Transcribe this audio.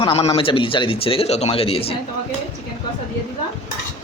আমার নামে চালিয়ে দিচ্ছে, দেখেছো? তোমাকে দিয়েছি। এখানে তোমাকে চিকেন কষা দিয়ে দিলাম।